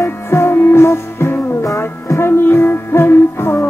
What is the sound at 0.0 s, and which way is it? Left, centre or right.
Music, left.